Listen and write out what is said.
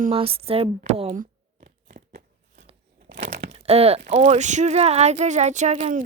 Monster Bomb. O şurada arkadaşlar açarken.